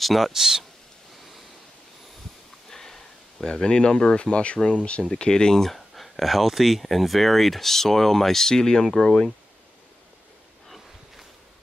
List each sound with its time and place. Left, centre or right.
0.0 s speech: centre
2.7 s speech: centre